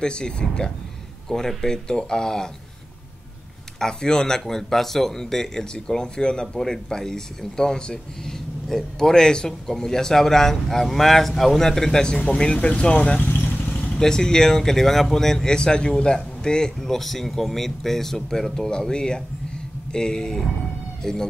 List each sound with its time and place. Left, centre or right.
0.0 s speech: centre
3.8 s speech: centre
13.4 s vehicle: left
13.9 s speech: centre